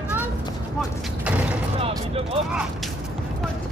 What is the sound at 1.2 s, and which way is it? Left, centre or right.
Mechanisms, centre.